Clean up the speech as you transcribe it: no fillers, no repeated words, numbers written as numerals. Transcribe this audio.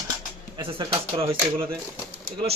SS এর কাজ করা হয়েছে এগুলোতে। এগুলো।